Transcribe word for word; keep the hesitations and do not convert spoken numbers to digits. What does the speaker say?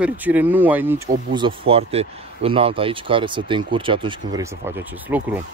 Fericire, nu ai nici o buză foarte înaltă aici care să te încurce atunci când vrei să faci acest lucru.